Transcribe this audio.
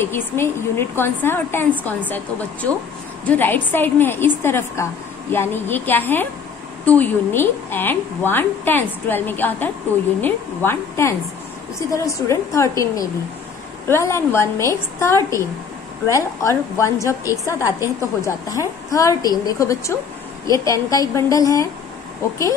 कि इसमें यूनिट कौन सा है और टेंस कौन सा है। तो बच्चों जो राइट साइड में है इस तरफ का, यानी ये क्या है, 2 unit and 1 tens. 12 में क्या होता है, 2 यूनिट 1 टेंस। उसी तरह स्टूडेंट 13 में भी 12 and 1 makes 13। 12 और 1 जब एक साथ आते हैं तो हो जाता है 13। देखो बच्चों ये 10 का एक बंडल है, ओके।